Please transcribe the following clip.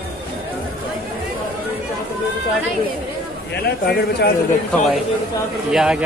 देखो भाई ये आ गया।